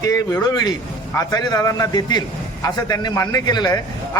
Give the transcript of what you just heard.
ते वेळोवेळी आचारी दादांना देतील असं त्यांनी मान्य केलेलं आहे.